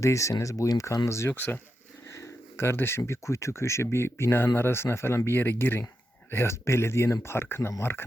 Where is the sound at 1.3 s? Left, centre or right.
Left.